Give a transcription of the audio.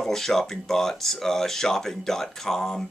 Shopping bots, shopping.com,